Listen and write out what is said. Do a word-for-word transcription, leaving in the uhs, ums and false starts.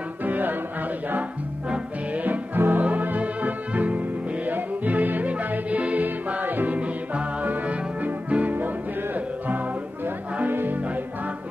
เพื่อนอารยะประเทศเขา เกียรติดีวินัยดีไม่มีเบา ผมชื่อเราเสือไทยใจพัก